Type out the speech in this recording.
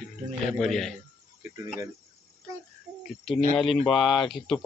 हे बरी आहे. किट्टू निघाली. किट्टू निघाली न बा किट्टू.